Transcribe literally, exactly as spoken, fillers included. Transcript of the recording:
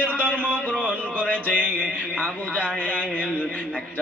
ধর্ম গ্রহণ করেছে। আবু জাহেল একটা।